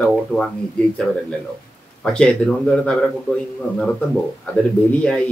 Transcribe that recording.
Vote വാങ്ങി ജയിച്ചവരല്ലല്ലോ. പക്ഷേ തിരുവനന്തപുരത്ത് അവരെ കൊണ്ടുപോയി ഇന്ന് നിർത്തുമ്പോൾ അതൊരു ബലിയായി.